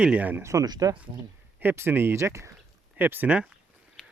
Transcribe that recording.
Yani sonuçta hepsini yiyecek. Hepsine.